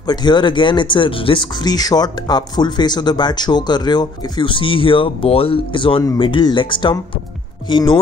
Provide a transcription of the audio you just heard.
But here again it's a risk free shot. आप full face of the bat show कर रहे हो। If you see here, ball is on middle leg stump. He know.